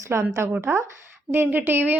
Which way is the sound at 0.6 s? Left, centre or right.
Right.